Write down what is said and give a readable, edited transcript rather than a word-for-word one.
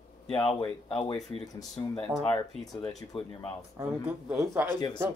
Yeah, I'll wait. I'll wait for you to consume that entire pizza that you put in your mouth. Just give it some.